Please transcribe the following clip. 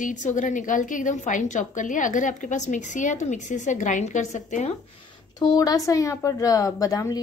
Seeds वगैरह निकाल के एकदम फाइन चॉप कर लिया। अगर आपके पास मिक्सी है तो मिक्सी से ग्राइंड कर सकते हैं। थोड़ा सा यहाँ पर बादाम।